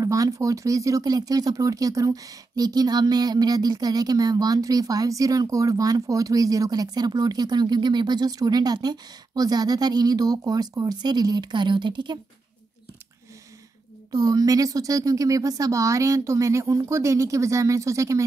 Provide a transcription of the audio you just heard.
1430 के lectures upload किया करूँ, लेकिन अब मेरा दिल कर रहा है कि मैं 1350 और कोड 1430 का लेक्चर अपलोड किया करूँ, क्योंकि मेरे पास जो स्टूडेंट आते हैं वो ज़्यादातर इन्हीं दो कोर्स कोड से रिलेट कर रहे होते हैं, ठीक है। तो मैंने सोचा क्योंकि मेरे पास सब आ रहे हैं तो मैंने उनको देने के बजाय मैंने सोचा कि मैं